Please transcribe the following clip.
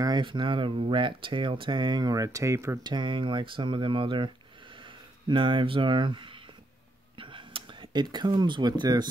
Knife, not a rattail tang or a tapered tang like some of them other knives are. It comes with this.